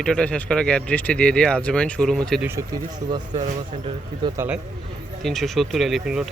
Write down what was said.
ভিডিওটা শেষ করার আগে অ্যাড্রেসটি দিয়ে দিয়ে আজমাইন শোরুম হচ্ছে 230 সুবাস্তু অ্যারোমা সেন্টারের তৃতীয় তলায়, 370 এলিফেন্ট রোড।